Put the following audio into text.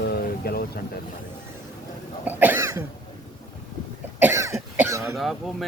గెలవచ్చు అంటారు మరి? దాదాపు.